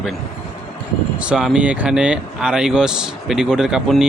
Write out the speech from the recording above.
So আমি এখানে 2.5 গজ পেটিকোটের কাপড় নিয়ে।